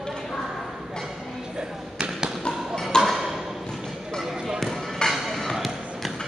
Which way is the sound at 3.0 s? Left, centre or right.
Centre.